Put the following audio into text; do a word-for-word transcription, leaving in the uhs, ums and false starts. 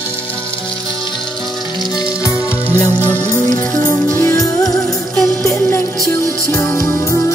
Lòng ngậm ngùi thương nhớ em tiễn anh trong chiều mưa.